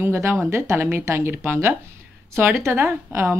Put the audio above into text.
இவங்க தான் வந்து தலைமை தாங்கியிருப்பாங்க. ஸோ அடுத்ததாக